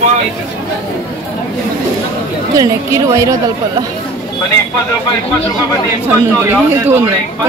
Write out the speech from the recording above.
ಕಿರು ವೈರೋದಲ್ಪಲ್ಲ. ಸಣ್ಣ.